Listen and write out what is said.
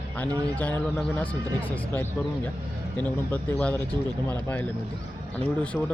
आणि चॅनलवर नवीन असेल तर एक सबस्क्राईब करून घ्या, जेणेकरून प्रत्येक बाजाराचे व्हिडिओ तुम्हाला पाहायला मिळते. आणि व्हिडिओ शेवट.